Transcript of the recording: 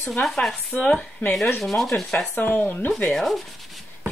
Souvent faire ça, mais là, je vous montre une façon nouvelle.